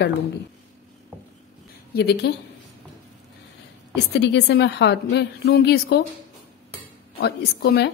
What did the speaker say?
कर लूंगी। ये देखें, इस तरीके से मैं हाथ में लूंगी इसको और इसको मैं।